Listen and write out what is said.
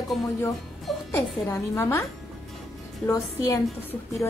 Como yo. ¿Usted será mi mamá? Lo siento, suspiró.